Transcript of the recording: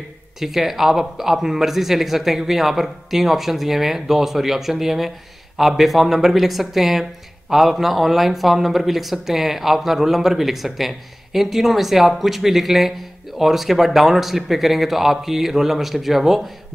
ठीक है, आप मर्ज़ी से लिख सकते हैं क्योंकि यहाँ पर तीन ऑप्शन दिए हुए हैं, दो सॉरी ऑप्शन दिए हुए हैं। आप बेफॉर्म नंबर भी लिख सकते हैं, आप अपना online form number भी लिख सकते हैं, आप अपना रोल नंबर भी लिख सकते हैं। इन तीनों में से आप कुछ भी लिख लें और उसके बाद डाउनलोड स्लिप पे करेंगे तो आपकी roll number slip जो है वो।